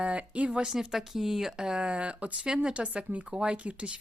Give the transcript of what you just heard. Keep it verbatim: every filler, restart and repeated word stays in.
I właśnie w taki e, odświętny czas jak Mikołajki czy